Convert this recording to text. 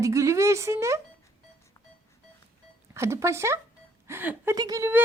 Hadi gülüversene. Hadi paşa. Hadi gülüver.